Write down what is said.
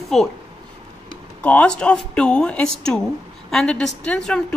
4. Cost of 2 is 2 and the distance from 2